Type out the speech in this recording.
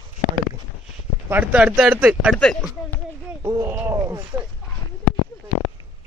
അടുത്ത് അടുത്ത് അടുത്ത് അടുത്ത്. ഓ.